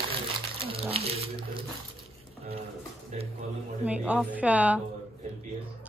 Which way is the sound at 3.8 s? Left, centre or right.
Centre.